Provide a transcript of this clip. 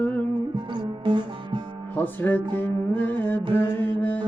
Hasretinle böyle.